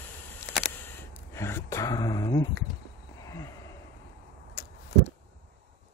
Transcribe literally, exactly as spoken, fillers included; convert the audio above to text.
일단.